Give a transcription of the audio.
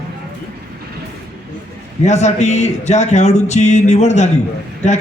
यासाठी ज्या खेळाडूंची निवड झाली त्या.